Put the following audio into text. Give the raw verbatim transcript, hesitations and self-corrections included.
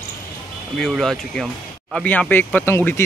अभी उड़ा चुके हम। अब यहाँ पे एक पतंग उड़ी थी।